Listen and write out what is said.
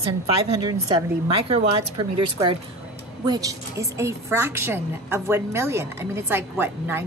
570 microwatts per meter squared, which is a fraction of 1 million. I mean, it's like, what,